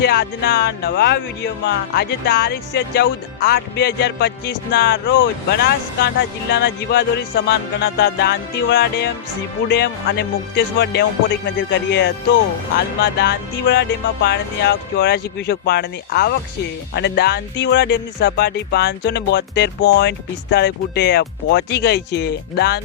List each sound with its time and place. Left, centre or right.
0.0 s speech: left